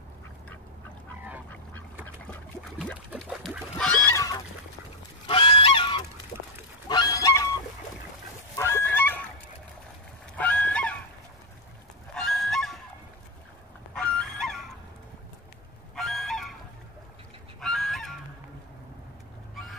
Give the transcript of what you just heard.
(no speech)